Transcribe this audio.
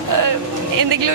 എന്തെങ്കിലും.